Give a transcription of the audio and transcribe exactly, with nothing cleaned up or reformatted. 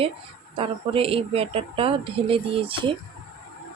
তারপরে এই ব্যাটারটা ঢেলে দিয়েছি।